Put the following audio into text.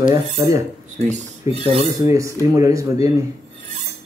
Ya, tadi ya. Swiss. Victor itu Swiss. Ini modelnya seperti ini.